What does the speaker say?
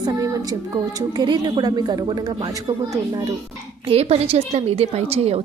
సమయం అని చెప్పుకోవచ్చు. కెరీర్ను కూడా మీకు అనుగుణంగా మార్చుకోబోతూ ఉన్నారు. ఏ పని చేసినా మీదే పై చేయి.